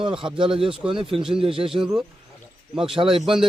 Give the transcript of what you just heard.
కబ్జాలు చేసుకొని ఫింక్షన్ చేసేసిండ్రు. మాకు చాలా ఇబ్బంది.